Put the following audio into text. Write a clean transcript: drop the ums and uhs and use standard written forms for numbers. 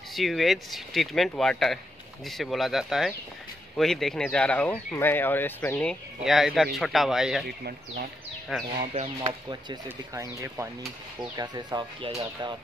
Sewage treatment water जिसे बोला जाता है, वही देखने जा रहा हूँ मैं और स्पेनी या इधर छोटा भाई है। ट्रीटमेंट प्लांट, हाँ। वहाँ पे हम आपको अच्छे से दिखाएंगे पानी को कैसे साफ़ किया जाता है।